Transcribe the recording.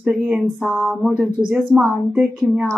Esperienza molto entusiasmante che mi ha